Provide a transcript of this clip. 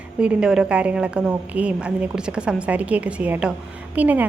വീടിന്റെ ഓരോ കാര്യങ്ങളൊക്കെ നോക്കുകയും അതിനെക്കുറിച്ചൊക്കെ സംസാരിക്കുകയൊക്കെ ചെയ്യാം കേട്ടോ. പിന്നെ.